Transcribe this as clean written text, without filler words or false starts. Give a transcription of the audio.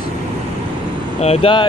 ده.